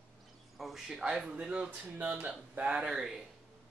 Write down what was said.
Oh shit, I have little to none battery.